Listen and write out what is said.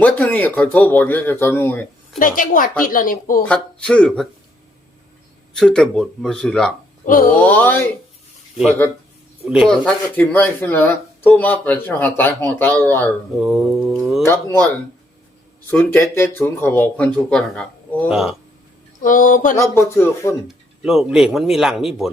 หมดเท่านี้ข่อยโทรบอกเนี่ยจะตอนนู้นนี่ ได้จักงวดติดแล้วนี่ปู่ พัดซื้อแต่บนบ่ซื้อล่าง โอ้ย ข้อยก็ เลข โทรศัพท์ก็ถิ่มไว้ซื่อนะ โทรมา 85 สายห้องตายไว้ โอ้ กับงวด 0770 ข้อยบอกเพิ่นทุกคนนะครับ โอ้ โอ้ เพิ่น เราบ่เชื่อคน โลกเลขมันมีล่างมีบน